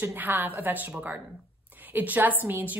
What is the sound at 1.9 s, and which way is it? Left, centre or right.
Speech, right.